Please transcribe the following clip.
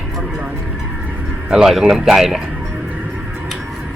อร่อยตรงน้ำใจเนี่ย